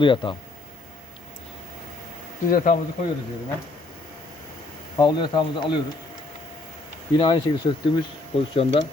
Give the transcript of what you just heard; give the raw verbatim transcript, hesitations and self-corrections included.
Yatağı. Düz yatağımızı koyuyoruz yerine. Havlu yatağımızı alıyoruz. Yine aynı şekilde söktüğümüz pozisyonda.